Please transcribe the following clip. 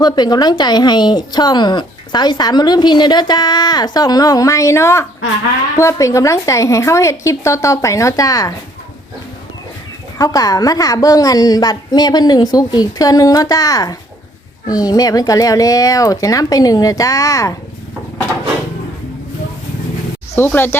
พื่อเป็นกำลังใจให้ช่องสาวอีสานมาลืมทินเด้อจ้าช่องน้องใหม่เนาะ เพื่อเป็นกำลังใจให้เฮาเฮ็ดคลิปต่อๆไปเนาะจ้า เฮากะมาถาเบิ่งอันบัตรแม่เพิ่นหนึ่งสุกอีกเทื่อนึงเนาะจ้า นี่แม่เพิ่นก็แล้วแล้วจะนำไปหนึ่งเลยจ้า สุกแล้วจ้า